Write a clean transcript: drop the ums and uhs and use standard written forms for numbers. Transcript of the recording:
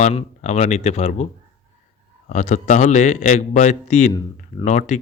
1 আমরা নিতে পারবো। অর্থাৎ তাহলে 1/3 নট.